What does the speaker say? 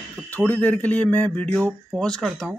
तो थोड़ी देर के लिए मैं वीडियो पॉज करता हूँ।